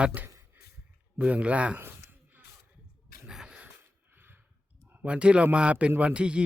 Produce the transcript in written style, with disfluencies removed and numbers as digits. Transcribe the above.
ด เมืองล่าง วันที่เรามาเป็นวันที่